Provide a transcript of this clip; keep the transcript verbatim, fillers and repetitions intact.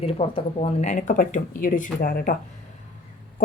പുറത്തൊക്കെ പോകുന്നുണ്ട്, അതിനൊക്കെ പറ്റും ഈ ഒരു ചുരിദാർ കേട്ടോ.